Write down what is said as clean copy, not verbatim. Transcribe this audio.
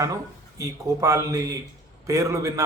ఈ కోపాలని పేర్లు విన్న.